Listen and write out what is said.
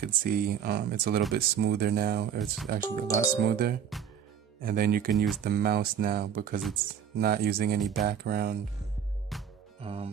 You can see it's a little bit smoother now. It's actually a lot smoother. And then you can use the mouse now because it's not using any background.